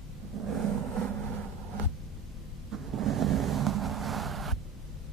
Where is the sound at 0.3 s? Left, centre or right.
Right.